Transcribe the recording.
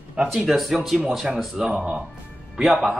那记得使用筋膜枪的时候哈，不要把它。